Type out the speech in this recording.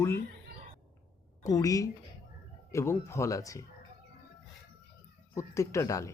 কুড়ি এবং ফল আছে প্রত্যেকটা ডালে।